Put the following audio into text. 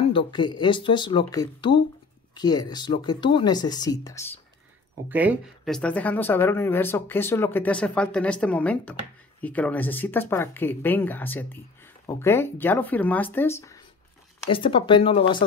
Que esto es lo que tú quieres, lo que tú necesitas, ¿ok? Le estás dejando saber al universo que eso es lo que te hace falta en este momento y que lo necesitas para que venga hacia ti, ¿ok? Ya lo firmaste. Este papel no lo vas a